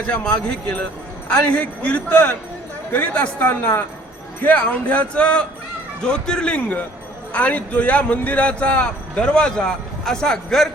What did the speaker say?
मागे केलं आणि हे कीर्तन करीत असताना हे औंढ्याचं ज्योतिर्लिंग आणि या मंदिराचा दरवाजा असा गर.